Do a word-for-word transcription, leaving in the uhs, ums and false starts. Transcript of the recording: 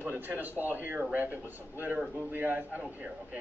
Put a tennis ball here or wrap it with some glitter or googly eyes. I don't care, okay?